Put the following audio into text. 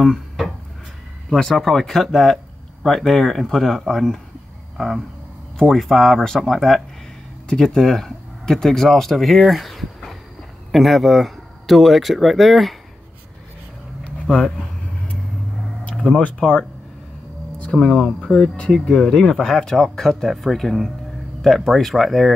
But like I said, I'll probably cut that right there and put a on 45 or something like that to get the exhaust over here and have a dual exit right there. But for the most part, it's coming along pretty good. Even if I have to, I'll cut that brace right there.